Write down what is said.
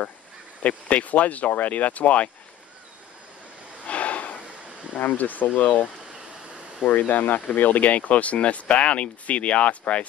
They fledged already, that's why. I'm just a little worried that I'm not going to be able to get any closer than this, but I don't even see the osprey.